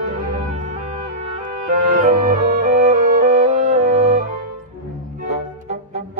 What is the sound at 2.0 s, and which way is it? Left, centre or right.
Music, right.